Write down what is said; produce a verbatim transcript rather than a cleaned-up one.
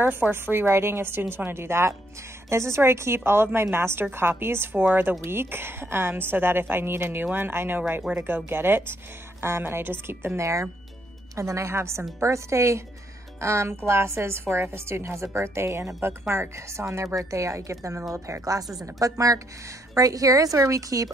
For free writing if students wanna do that. This is where I keep all of my master copies for the week, um, so that if I need a new one, I know right where to go get it. Um, and I just keep them there. And then I have some birthday, um, glasses for if a student has a birthday and a bookmark. So on their birthday, I give them a little pair of glasses and a bookmark. Right here is where we keep